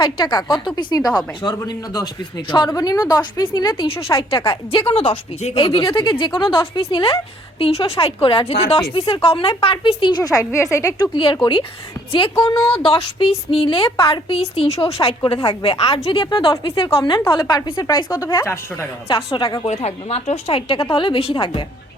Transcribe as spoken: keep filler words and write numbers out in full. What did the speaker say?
ষাট টাকা। কত পিস নিতে হবে? সর্বনিম্ন দশ পিস নিতে হবে। সর্বনিম্ন দশ পিস নিলে তিনশো ষাট টাকা, যে কোনো দশ পিস। এই ভিডিও যে কোনো দশ থেকে যে কোনো দশ পিস নিলে তিনশো ষাট করে। আর যদি দশ Per piece। পিসের কম নয়, পার পিস তিনশো ষাট। ভিউয়ার্স, এটা একটু ক্লিয়ার করি, যে কোনো দশ পিস নিলে পার পিস তিনশো ষাট করে থাকবে। আর যদি আপনার দশ পিসের কম নেন, তাহলে পার পিসের প্রাইস কত ভাইয়া? চারশো টাকা হবে। চারশো টাকা করে থাকবে, মাত্র ষাট টাকা তাহলে বেশি থাকবে।